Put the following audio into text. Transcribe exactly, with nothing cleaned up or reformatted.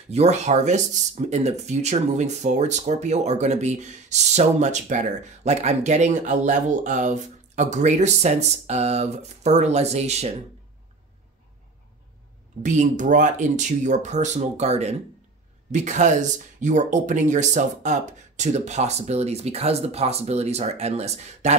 Your harvests in the future moving forward, Scorpio, are gonna be so much better. Like I'm getting a level of a greater sense of fertilization being brought into your personal garden because you are opening yourself up to the possibilities, because the possibilities are endless. That